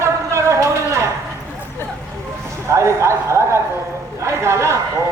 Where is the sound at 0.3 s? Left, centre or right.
Right.